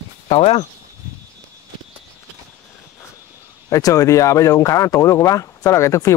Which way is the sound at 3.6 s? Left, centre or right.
Left.